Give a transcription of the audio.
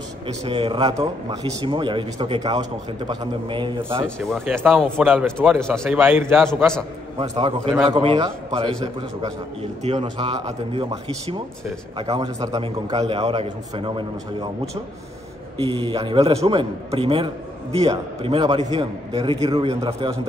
Ese rato majísimo, y habéis visto qué caos con gente pasando en medio, tal. Sí, bueno, es que ya estábamos fuera del vestuario, o sea, se iba a ir ya a su casa. Bueno, estaba cogiendo la comida para irse después a su casa. Y el tío nos ha atendido majísimo. Sí. Acabamos de estar también con Calde ahora, que es un fenómeno, nos ha ayudado mucho. Y a nivel resumen, primer día, primera aparición de Ricky Rubio en Drafteados en